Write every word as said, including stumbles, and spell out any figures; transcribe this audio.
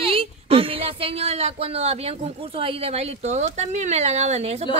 Sí, a mí la señora cuando habían concursos ahí de baile y todo, también me la daban eso.